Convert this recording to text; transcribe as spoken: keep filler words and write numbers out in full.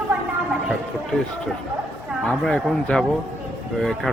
Kathpatti station. আমরা এখন যাব।